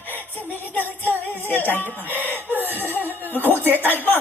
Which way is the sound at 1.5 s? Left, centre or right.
Left.